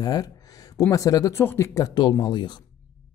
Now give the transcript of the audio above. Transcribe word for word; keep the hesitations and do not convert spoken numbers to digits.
Bu məsələdə çox diqqətli olmalıyıq.